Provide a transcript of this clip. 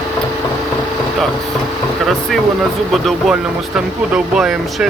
Так, красиво на зубодовбальному станку довбаємо.